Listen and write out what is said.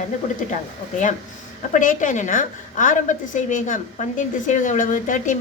இருந்து கொடுத்துட்டாங்க. ஓகேயா? அப்போ டேட்டா என்னென்னா, ஆரம்ப திசை வேகம், பந்தின் திசை வேகம் எவ்வளவு? 30.